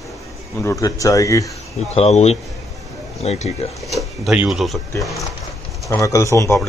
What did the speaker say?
मुझे उठ के चाय की ये ख़राब हो गई, नहीं ठीक है, दही यूज़ हो सकती है। मैं कल सोन पापड़ी।